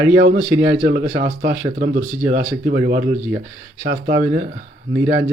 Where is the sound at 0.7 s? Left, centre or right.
Right.